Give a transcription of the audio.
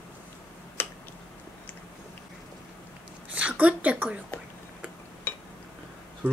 サクってくる、これ。それ。